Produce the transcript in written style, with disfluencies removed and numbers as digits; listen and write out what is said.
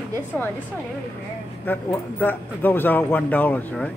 This one really rare. Those are $1, right?